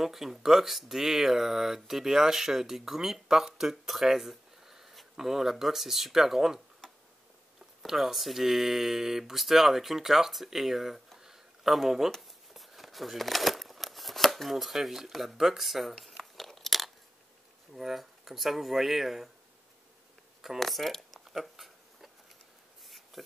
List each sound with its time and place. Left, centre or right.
0.0 s speech: centre
6.8 s tick-tock: centre
7.8 s speech: centre
12.1 s a sound: centre
17.7 s speech: centre
20.4 s speech: centre
21.2 s a sound: centre